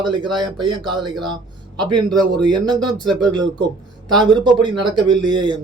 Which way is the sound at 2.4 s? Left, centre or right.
Centre.